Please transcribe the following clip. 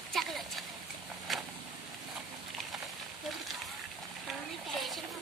சக்கல.